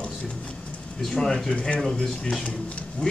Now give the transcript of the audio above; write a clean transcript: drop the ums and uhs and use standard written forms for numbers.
Policy is trying to handle this issue. We